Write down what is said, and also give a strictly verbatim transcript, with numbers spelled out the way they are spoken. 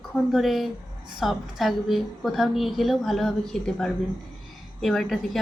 ধরে সফট থাকবে, কোথাও নিয়ে গেলেও ভালোভাবে খেতে পারবেন। এবারটা থেকে।